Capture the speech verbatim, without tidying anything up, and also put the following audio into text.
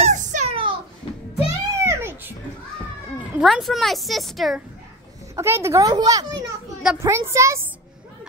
Personal damage. Run from my sister. Okay, the girl who have, the princess.